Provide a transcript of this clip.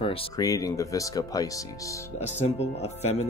Creating the Visca Pisces, a symbol of feminine.